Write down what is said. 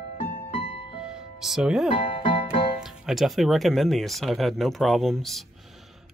So yeah, I definitely recommend these. I've had no problems.